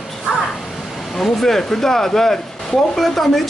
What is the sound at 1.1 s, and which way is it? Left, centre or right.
Speech, centre.